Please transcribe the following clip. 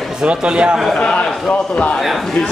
Srotoliamo. Srotola.